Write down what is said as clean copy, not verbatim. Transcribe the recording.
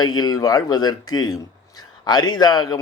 வாழ்வதற்கு அரிதாக.